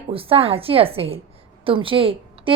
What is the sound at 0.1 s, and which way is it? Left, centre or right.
A woman's voice, right.